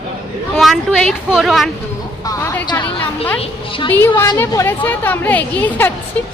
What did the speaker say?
12841 আমাদের গাড়ির নাম্বার। B1-এ পড়েছে, তো আমরা এগিয়ে যাচ্ছি।